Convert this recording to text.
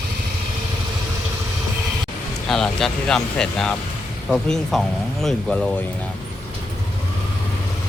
หลังจากที่ทำเสร็จนะครับเราเพิ่ง20,000กว่าโลเองนะครับ